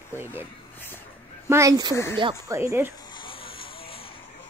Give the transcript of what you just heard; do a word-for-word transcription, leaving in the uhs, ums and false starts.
Upgraded. Mine's fully upgraded.